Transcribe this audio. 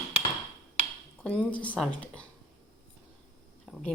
கொஞ்சம் சால்ட்டு அப்படி.